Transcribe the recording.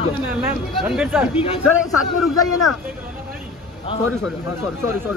Ma'am Ranveer sir, sir साथ में रुक जाइए ना। सॉरी सॉरी, हाँ sorry sorry sorry.